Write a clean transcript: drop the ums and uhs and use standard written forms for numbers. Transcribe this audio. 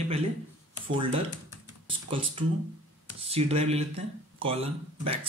पहले folder equals to C drive ले लेते हैं, कॉलन।